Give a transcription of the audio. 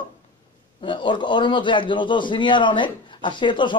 ওর মতো একজন, ও তো সিনিয়র অনেক, আর সে তো।